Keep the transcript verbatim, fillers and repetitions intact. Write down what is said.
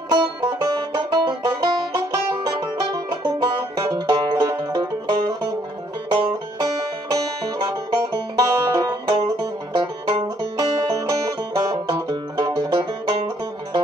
(no speech)